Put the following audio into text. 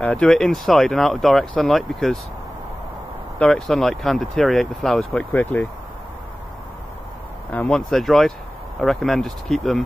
Do it inside and out of direct sunlight, because direct sunlight can deteriorate the flowers quite quickly. And once they're dried, I recommend just to keep them